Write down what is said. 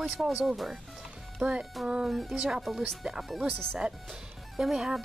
Always falls over. But these are Appaloosa, the Appaloosa set. Then we have